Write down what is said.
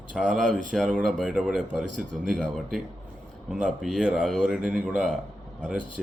చాలా విషయాలు కూడా బయటపడే పరిస్థితి ఉంది. కాబట్టి ముందు ఆ పిఏ రాఘవరెడ్డిని కూడా అరెస్ట్.